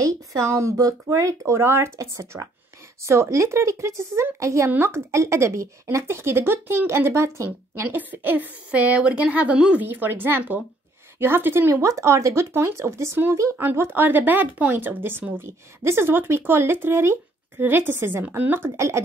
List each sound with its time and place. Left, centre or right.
0.0 s speech: right
4.6 s speech: right
13.6 s speech: right
18.8 s speech: right